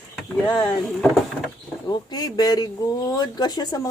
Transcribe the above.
Yan. Okay, very good. Kasya sa mga